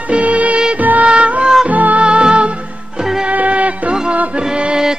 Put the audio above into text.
Ти давам, лето бре.